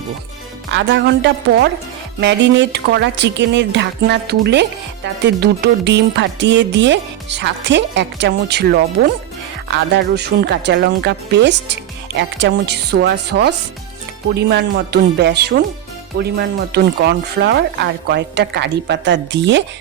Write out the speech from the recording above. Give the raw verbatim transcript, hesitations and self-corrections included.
আধা ঘন্টা পর ম্যারিনেট করা চিকেনের ঢাকনা তুলে তাতে দুটো ডিম ফাটিয়ে দিয়ে সাথে এক চামচ লবণ, আদা রসুন কাঁচা লঙ্কা পেস্ট, এক চামচ সোয়া সস, পরিমাণ মতন বেসন, পরিমাণ মতন কর্নফ্লাওয়ার আর কয়েকটা কারি পাতা দিয়ে।